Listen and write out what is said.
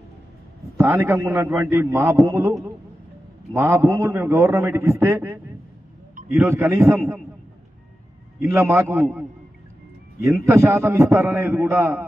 స్థానికంగా ఉన్నటువంటి మా భూములు మేము గవర్నమెంట్కి ఇస్తే ఈరోజు కనీసం ఇందులో మాకు ఎంత శాతం ఇస్తారనేది కూడా.